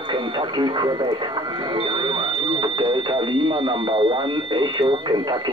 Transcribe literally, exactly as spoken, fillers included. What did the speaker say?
Kentucky, Quebec. Delta Lima number one, Echo, Kentucky.